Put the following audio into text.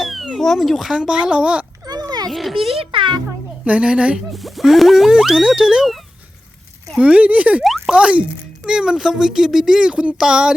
เพราะว่ามันอยู่ข้างบ้านเราอะ มันเหมือน Skibidi ตา Toilet ไหนไหนไหนเฮ้ยเจอแล้วเจอแล้ว เฮ้ยนี่เอ้ยนี่มัน Skibidi คุณตา